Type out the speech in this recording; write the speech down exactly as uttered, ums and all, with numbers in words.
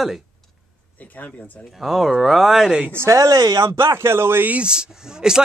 Telly. It can be on telly. Alrighty, telly. I'm back, Eloise. It's like.